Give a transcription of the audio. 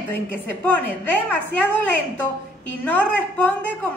En que se pone demasiado lento y no responde como